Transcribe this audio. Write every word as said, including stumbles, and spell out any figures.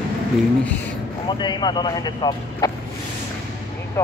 Linis. 表今どの辺ですか？